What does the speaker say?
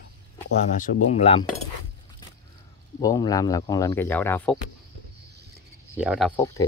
Qua mã số 45. 45 là con lên cây giảo đa phúc. Giảo đa phúc thì